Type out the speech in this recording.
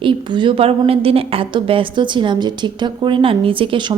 এই পুজো পার্বণের দিনে এত ব্যস্ত ছিলাম যে ঠিকঠাক করে না নিজেকে।